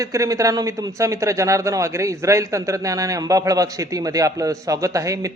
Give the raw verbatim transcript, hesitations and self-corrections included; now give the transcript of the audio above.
शेतकरी मित्रांनो, मी तुमचा मित्र जनार्दन वागरे. इस्रायल तंत्रज्ञान आणि आंबा फळबाग शेतीमध्ये आपलं स्वागत आहे.